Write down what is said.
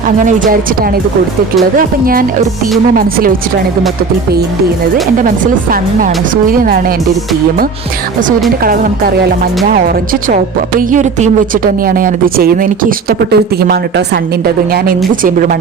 അങ്ങനെ വിചാരിച്ചിട്ടാണ് ഇത് കൊടുത്തിട്ടുള്ളത്. അപ്പം ഞാൻ ഒരു തീം മനസ്സിൽ വെച്ചിട്ടാണ് ഇത് മൊത്തത്തിൽ പെയിൻറ്റ് ചെയ്യുന്നത്. എന്റെ മനസ്സിൽ സണ്ണാണ്, സൂര്യനാണ് എന്റെ ഒരു തീം. അപ്പോൾ സൂര്യന്റെ കളർ നമുക്കറിയാലോ, മഞ്ഞ, ഓറഞ്ച്, ചുവപ്പ്. അപ്പോൾ ഈ ഒരു തീം വെച്ചിട്ട് തന്നെയാണ് ഞാനിത് ചെയ്യുന്നത്. എനിക്ക് ഇഷ്ടപ്പെട്ട ഒരു തീമാണ് കേട്ടോ സണ്ണിന്റെത്. ഞാൻ എന്ത് ചെയ്യുമ്പോഴും.